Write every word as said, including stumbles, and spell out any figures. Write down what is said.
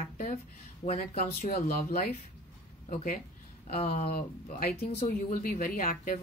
Active when it comes to your love life. Okay, uh, I think so you will be very active.